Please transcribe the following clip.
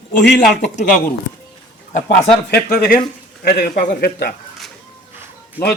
ওহি লাল টকটকা গরু। আর পাশার ফেটটা দেখেন, এই দেখেন পাশার ফেটটা। 9।